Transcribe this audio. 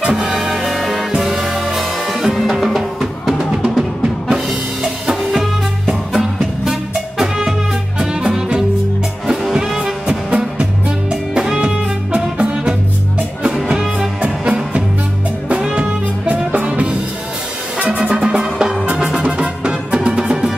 (no speech)